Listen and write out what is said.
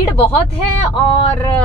भीड़ बहुत है और।